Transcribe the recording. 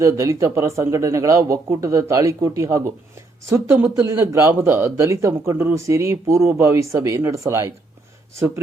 ದಲಿತ ಪರ ಸಂಘಟನೆಗಳ ಒಕ್ಕೂಟದ ತಾಳಿಕೋಟಿ ಹಾಗೂ ಸುತ್ತಮುತ್ತಲಿನ ಗ್ರಾಮದ ದಲಿತ ಮುಖಂಡರು ಸೇರಿ ಪೂರ್ವಭಾವಿ ಸಭೆ ನಡೆಸಲಾಯಿತು. ಸುಪ್ರೀಂ.